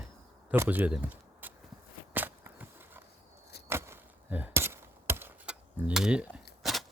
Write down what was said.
덮어줘야 됩니다. 예. 예.